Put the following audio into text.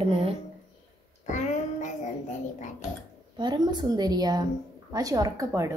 പരമസുന്ദരി പാട്ട്. പരമസുന്ദരിയാ? ആച്ചി ഉറക്കെ പാടും.